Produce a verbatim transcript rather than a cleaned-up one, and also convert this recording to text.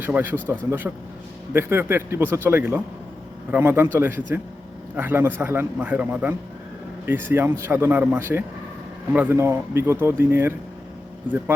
সবাই সুস্থ আছেন। দর্শক, দেখতে দেখতে একটি বছর চলে গেল, রমাদান চলে এসেছে। আহলান ও সাহলান মাহে রমাদান। এই সিয়াম সাধনার মাসে আমরা যেন বিগত দিনের যে।